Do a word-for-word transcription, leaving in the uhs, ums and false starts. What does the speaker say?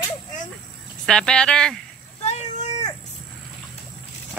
And Is that better? Fireworks!